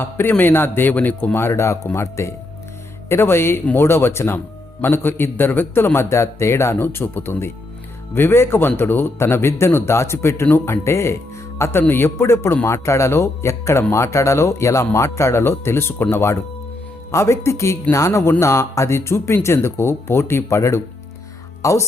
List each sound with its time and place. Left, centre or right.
0.0 s a man's voice: left